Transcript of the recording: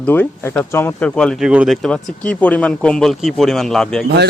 2 একটা চমৎকার কোয়ালিটির গরু দেখতে পাচ্ছি। কি পরিমাণ কম্বল, কি পরিমাণ লাভ, একদম।